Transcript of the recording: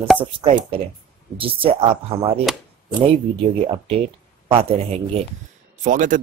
Subscribe करें, जिससे आप हमारे नई वीडियो की अपडेट पाते रहेंगे। स्वागत है।